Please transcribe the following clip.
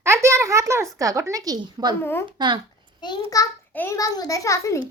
আর তুই আর হাত লড়স কা, ঘটনা কি বল। হ্যাঁ। এই কাপ এই বাংলাদেশে আসেনি।